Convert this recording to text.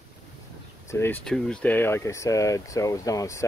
Today's Tuesday, like I said, so it was done on